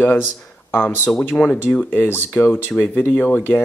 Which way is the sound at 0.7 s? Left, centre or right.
Left.